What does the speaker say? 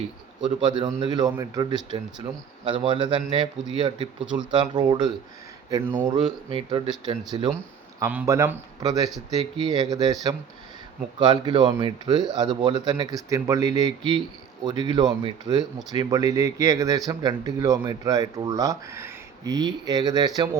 ഒരു 11 കിലോമീറ്റർ ഡിസ്റ്റൻസിലും, അതുപോലെ തന്നെ പുതിയ ടിപ്പു സുൽത്താൻ റോഡ് 800 മീറ്റർ ഡിസ്റ്റൻസിലും, അമ്പലം പ്രദേശത്തേക്ക് ഏകദേശം 3/4 കിലോമീറ്റർ, അതുപോലെ തന്നെ ക്രിസ്ത്യൻ പള്ളിയിലേക്ക് 1 കിലോമീറ്റർ, മുസ്ലിം പള്ളിയിലേക്ക് ഏകദേശം 2 കിലോമീറ്റർ ആയിട്ടുള്ള ഈ ഏകദേശം.